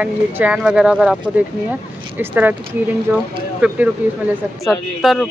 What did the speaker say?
ये चैन वगैरह अगर आपको देखनी है, इस तरह की कीरिंग जो 50 रुपीज़ में ले सकते हैं। 70।